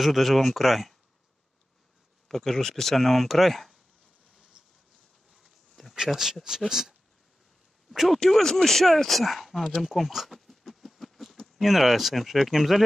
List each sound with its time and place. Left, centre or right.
0.0 s speech: centre
2.2 s speech: centre
5.4 s insect: centre
6.7 s speech: centre
8.2 s speech: centre
10.3 s a sound: centre
11.5 s speech: centre